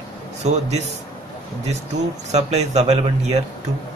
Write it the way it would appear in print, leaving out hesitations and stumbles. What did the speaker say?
So this two supply is available here too.